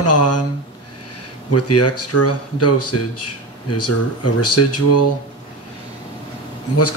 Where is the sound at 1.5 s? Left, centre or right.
Left.